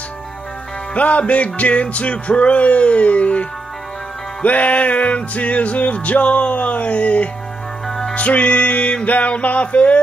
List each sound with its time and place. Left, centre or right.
0.9 s music: left